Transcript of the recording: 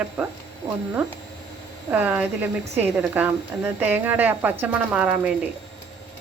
ഒന്ന് ഇതിൽ മിക്സ് ചെയ്തെടുക്കാം. എന്ന് തേങ്ങയുടെ ആ പച്ചമണം മാറാൻ വേണ്ടി.